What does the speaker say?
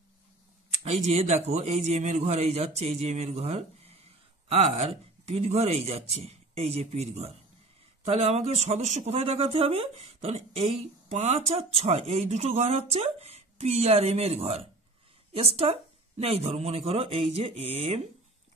এই যে দেখো, এই যে এম এর ঘর এই যাচ্ছে, এই যে এম এর ঘর, আর পির ঘর এই যাচ্ছে, এই যে পির ঘর। তাহলে আমাকে সদস্য কোথায় দেখাতে হবে? তাহলে এই 5 আর 6 এই দুটো ঘর হচ্ছে P R M এর ঘর। এসটা নেই, ধরো মনে করো এই যে এম।